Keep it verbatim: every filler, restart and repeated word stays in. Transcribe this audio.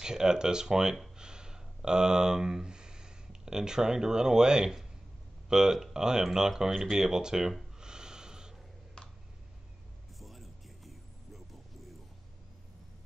At this point. Um, and trying to run away. But I am not going to be able to. If I don't get you, Robot will.